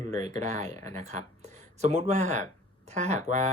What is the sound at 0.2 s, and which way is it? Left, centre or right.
Speech, right.